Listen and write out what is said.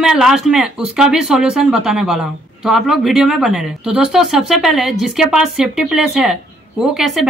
मैं लास्ट में उसका भी सॉल्यूशन बताने वाला हूँ, तो आप लोग वीडियो में बने रहे। तो दोस्तों सबसे पहले जिसके पास सेफ्टी प्लेस है वो कैसे।